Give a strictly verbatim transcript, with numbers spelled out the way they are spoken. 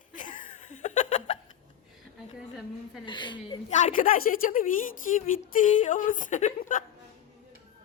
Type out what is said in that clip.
Arkadaşlar mum falan istemeyin. Arkadaşlar canım iyi ki bitti omuzlarımda.